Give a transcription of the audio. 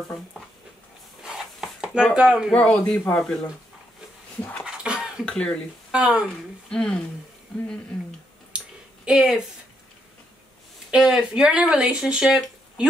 From. Like, we're OD popular. Clearly. If you're in a relationship, you